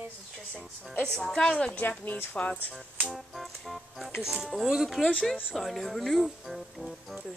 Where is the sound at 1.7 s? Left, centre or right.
Left.